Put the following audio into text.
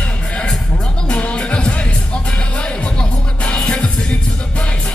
Man, around the world in a day. I'm in LA, Oklahoma, Dallas, Kansas City to the Bay.